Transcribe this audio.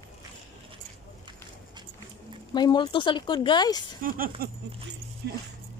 May multo sa likod, guys.